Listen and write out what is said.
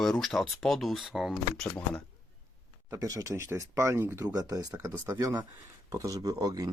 Ruszta od spodu są przedmuchane. Ta pierwsza część to jest palnik, druga to jest taka dostawiona, po to, żeby ogień